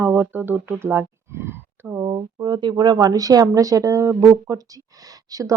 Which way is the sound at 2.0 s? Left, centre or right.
Right.